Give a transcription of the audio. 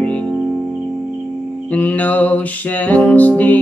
And oceans deep.